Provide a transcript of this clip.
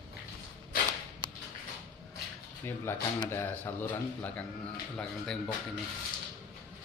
Ini belakang ada saluran, belakang tembok ini.